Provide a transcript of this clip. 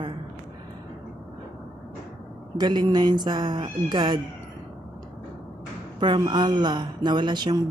Galing na yun sa God. From Allah, na wala siyang